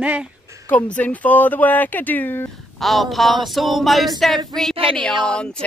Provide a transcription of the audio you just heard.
Comes in for the work I do. I'll pass almost every penny on to